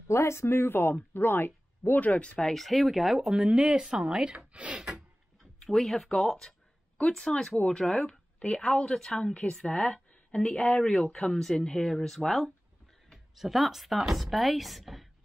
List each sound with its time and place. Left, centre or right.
0.1 s speech: left
1.9 s speech: left
2.3 s speech: centre
3.3 s speech: centre
4.5 s speech: right
4.7 s speech: centre
5.6 s speech: centre
8.1 s a sound: centre
8.5 s speech: centre
9.4 s a woman's voice: centre; by 10.8 s left
10.8 s speech: centre